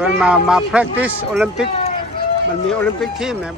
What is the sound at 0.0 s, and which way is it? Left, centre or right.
A man's voice, centre.